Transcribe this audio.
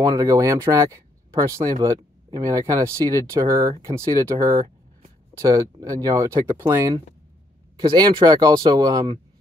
Wanted to go Amtrak personally, but I mean, I kind of conceded to her to, you know, take the plane, because Amtrak also,